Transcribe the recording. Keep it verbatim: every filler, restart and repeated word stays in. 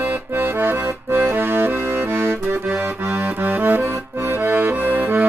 (no speech)